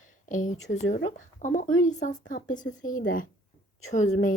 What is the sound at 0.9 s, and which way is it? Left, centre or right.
Speech, left.